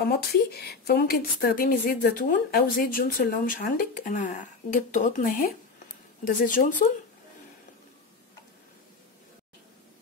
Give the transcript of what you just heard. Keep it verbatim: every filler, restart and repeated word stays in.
مطفي، فممكن تستخدمي زيت زيتون أو زيت جونسون لو مش عندك. أنا جبت قطن اهي، ده زيت جونسون.